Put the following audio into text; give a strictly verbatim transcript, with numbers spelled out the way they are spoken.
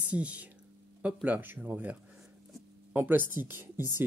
Ici, hop là, je suis à l'envers. En plastique, ici.